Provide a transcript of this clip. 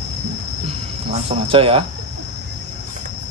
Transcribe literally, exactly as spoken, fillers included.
Langsung aja ya.